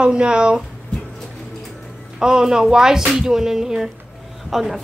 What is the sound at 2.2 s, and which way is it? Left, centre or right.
Speech, centre.